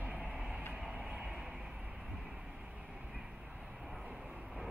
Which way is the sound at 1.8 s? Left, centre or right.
Right.